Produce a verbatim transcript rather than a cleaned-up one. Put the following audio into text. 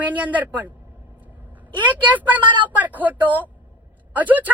એની અંદર પણ એ કેસ પણ મારા ઉપર ખોટો. હજુ.